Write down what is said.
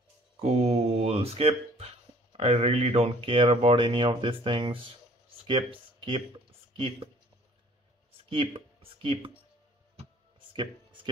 Cool. Skip. I really don't care about any of these things. Skip, skip, skip, skip, skip, skip, skip.